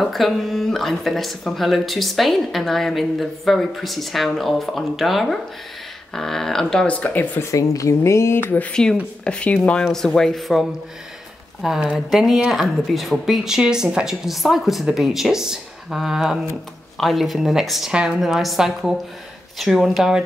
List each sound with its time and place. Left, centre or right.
0.0 s speech: centre
7.0 s speech: left
7.5 s speech: left
9.2 s speech: centre